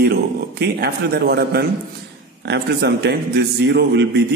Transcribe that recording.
Okay, after that what happened? After some time this 0 will be the